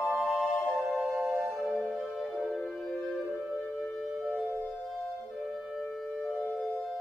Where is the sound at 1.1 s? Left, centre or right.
Right.